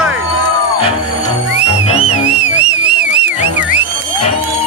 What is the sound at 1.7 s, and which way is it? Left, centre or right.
Music, centre.